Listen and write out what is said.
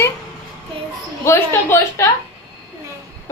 गोष्ट गोष्ट.